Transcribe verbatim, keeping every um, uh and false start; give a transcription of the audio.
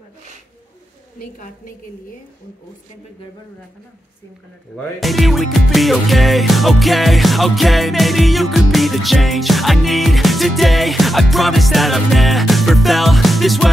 नहीं, काटने के लिए उन उस टाइम पर गड़बड़ हो रहा था ना, same colour. Maybe we could be okay, okay, okay. Maybe you could be the change I need today. I promise that I've never felt this way.